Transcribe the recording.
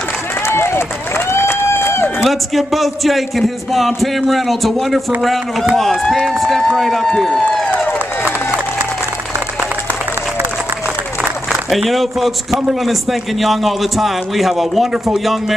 Let's give both Jake and his mom, Pam Reynolds, a wonderful round of applause. Pam, step right up here. And you know, folks, Cumberland is thinking young all the time. We have a wonderful young